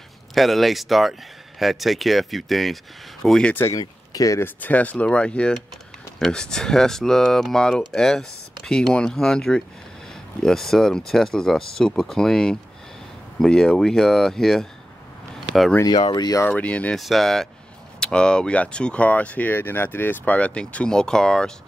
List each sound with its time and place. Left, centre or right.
0.3 s speech: centre
4.1 s speech: left
4.4 s speech: left; by 14.7 s centre
15.9 s speech: left
16.4 s speech: centre
16.9 s speech: centre